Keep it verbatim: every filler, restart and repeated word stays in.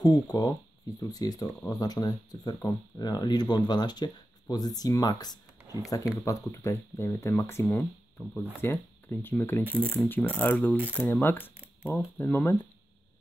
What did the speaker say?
Kółko, w instrukcji jest to oznaczone cyferką, liczbą dwanaście, w pozycji max. Czyli w takim wypadku tutaj dajemy ten maksimum, tą pozycję. Kręcimy, kręcimy, kręcimy aż do uzyskania max. O, w ten moment.